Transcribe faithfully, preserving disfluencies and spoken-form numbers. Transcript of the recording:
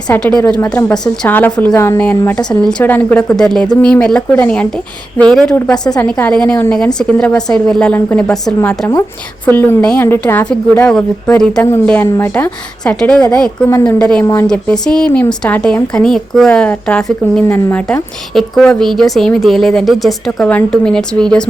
Saturday రోజు మాత్రం బస్సులు చాలా ఫుల్గా ఉన్నాయన్నమాట. అసలు నిల్చోడానికి కూడా కుదరలేదు. మేము వెళ్ళకూడని అంటే వేరే రూట్ బస్సెస్ అన్ని ఖాళీగానే ఉన్నాయి, కానీ సికింద్రాబాద్ సైడ్ వెళ్ళాలనుకునే బస్సులు మాత్రము ఫుల్ ఉన్నాయి. అండ్ ట్రాఫిక్ కూడా ఒక విపరీతంగా ఉండే అనమాట. సాటర్డే కదా, ఎక్కువ మంది ఉండరేమో అని చెప్పేసి మేము స్టార్ట్ అయ్యాం, కానీ ఎక్కువ ట్రాఫిక్ ఉండిందనమాట. ఎక్కువ వీడియోస్ ఏమి తీయలేదండి, జస్ట్ ఒక one two minutes videos.